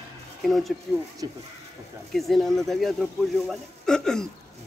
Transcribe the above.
Che non c'è più, Sì, ok. Che se n'è andata via troppo giovane.